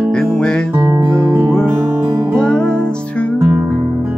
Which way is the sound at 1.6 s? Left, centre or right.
Right.